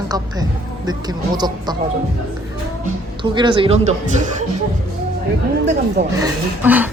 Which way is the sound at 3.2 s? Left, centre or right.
Centre.